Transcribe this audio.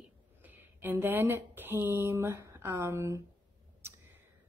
And then came